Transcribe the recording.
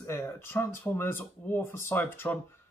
Transformers War for Cybertron.